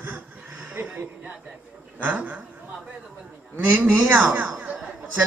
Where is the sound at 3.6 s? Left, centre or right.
Right.